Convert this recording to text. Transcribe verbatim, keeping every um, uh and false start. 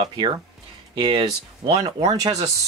Up here is, one, orange has a